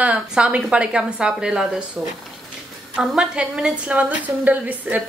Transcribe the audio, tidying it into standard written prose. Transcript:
சாமிக்கு படைக்காம சாப்பிட இல்லாத. ஸோ அம்மா 10 மினிட்ஸ்ல வந்து சுண்டல்.